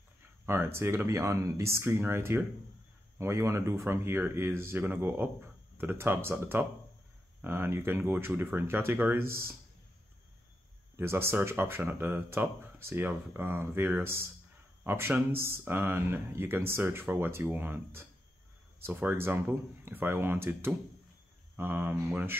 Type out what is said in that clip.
Alright, so you're going to be on this screen right here. And what you want to do from here is you're going to go up to the tabs at the top, and you can go through different categories. There's a search option at the top, so you have various options and you can search for what you want. So for example, if I wanted to, I'm going to